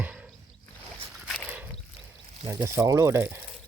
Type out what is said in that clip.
น่าจะ2 โลได้